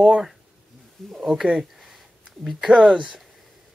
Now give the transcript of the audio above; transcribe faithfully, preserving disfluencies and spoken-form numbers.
More? Okay, because.